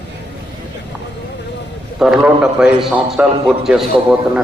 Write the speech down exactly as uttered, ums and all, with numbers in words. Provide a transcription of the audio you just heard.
త్వరలో డెబ్బై ఐదు సంవత్సరాలు పూర్తి చేసుకోబోతున్న.